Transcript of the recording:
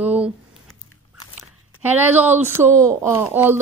So here is also all.